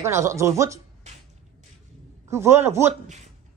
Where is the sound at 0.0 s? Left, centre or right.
Centre.